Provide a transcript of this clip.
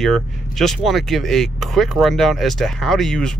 Here, just want to give a quick rundown as to how to use